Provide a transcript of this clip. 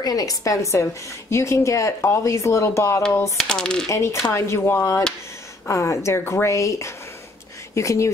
Inexpensive. You can get all these little bottles, any kind you want. They're great. You can use